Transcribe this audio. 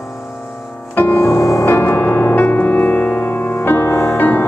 (no speech)